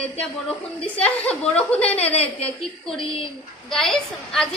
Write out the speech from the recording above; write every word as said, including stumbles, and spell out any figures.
এতিয়া বৰষুণ দিছে, বৰষুণে নেৰে এতিয়া, কি কৰিম গাইজ আজি।